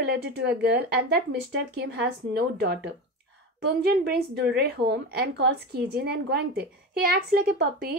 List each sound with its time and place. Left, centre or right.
0.0 s a woman's voice: right